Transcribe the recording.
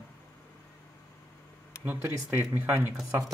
Внутри стоит механика с